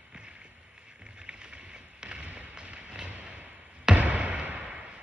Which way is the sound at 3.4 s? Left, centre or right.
Right.